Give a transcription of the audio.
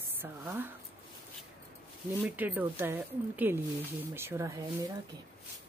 सा लिमिटेड होता है, उनके लिए ये मशवरा है मेरा कि।